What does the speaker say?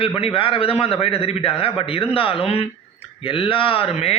பண்ணி வேறு விதமாக அந்த ஃபைட்டை திருப்பிட்டாங்க. பட் இருந்தாலும் எல்லாருமே.